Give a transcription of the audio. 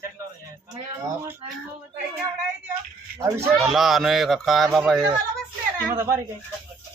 लहान आहे का काय बाबा हे? बारीक आहे.